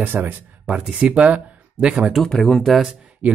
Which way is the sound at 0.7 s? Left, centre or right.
Right.